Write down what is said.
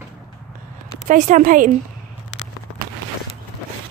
FaceTime Peyton.